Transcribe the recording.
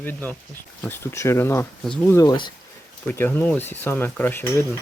Видно, ось тут ширина звузилась, потягнулась і саме краще видно.